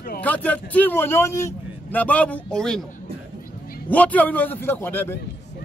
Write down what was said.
Kati ya Tim Wanyonyi na Babu Owino, wote wawili waweze fika kwa debe.